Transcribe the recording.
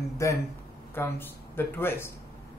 And then comes the twist.